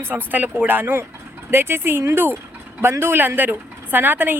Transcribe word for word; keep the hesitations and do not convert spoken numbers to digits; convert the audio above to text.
సంస్థలు కూడాను. దయచేసి హిందూ బంధువులందరూ సనాతన.